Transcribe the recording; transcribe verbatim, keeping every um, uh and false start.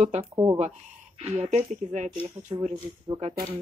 Такого. И опять-таки за это я хочу выразить благодарность.